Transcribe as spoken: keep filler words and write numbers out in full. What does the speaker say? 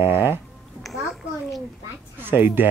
Say.